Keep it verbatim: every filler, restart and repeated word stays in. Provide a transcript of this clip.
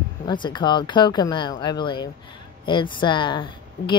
What's it called? Kokomo, I believe. It's, uh,